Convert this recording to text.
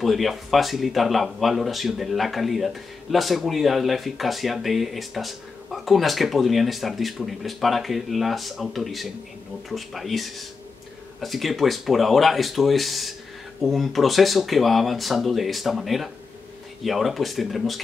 Podría facilitar la valoración de la calidad, la seguridad, la eficacia de estas vacunas que podrían estar disponibles para que las autoricen en otros países. Así que pues por ahora esto es un proceso que va avanzando de esta manera y ahora pues tendremos que